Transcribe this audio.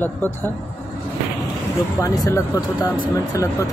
लथपथ है, जो पानी से लथपथ होता है, सीमेंट से लथपथ।